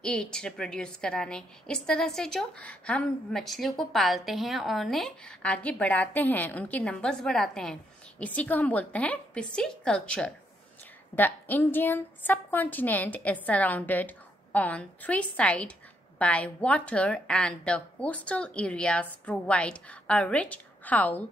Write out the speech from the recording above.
8 reproduce कराने। इस तरह से जो हम मछलियों को पालते हैं और उन्हें आगे बढ़ाते हैं, उनके नंबर्स बढ़ाते हैं, इसी को हम बोलते हैं pisciculture. The Indian subcontinent is surrounded on three side by water and the coastal areas provide a rich haul.